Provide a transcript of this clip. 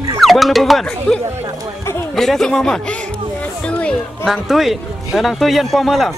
Bươn lư bươn? Gi đe sưng mơ mơ? Nang Tui. Nang Tui. Nang Tui yên po mơ leo?